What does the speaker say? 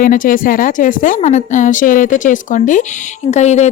చేశారా? చేస్తే మన షేర్ అయితే చేసుకోండి. ఇంకా ఇదైతే.